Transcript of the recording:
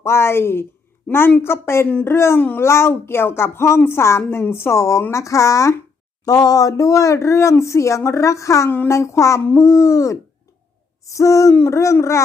ไป นั่นก็เป็นเรื่องเล่าเกี่ยวกับห้อง 312 นะคะ ต่อด้วยเรื่องเสียงระฆังในความมืด ซึ่งเรื่องราว